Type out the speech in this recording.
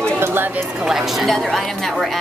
The Love Is collection. Another item that we're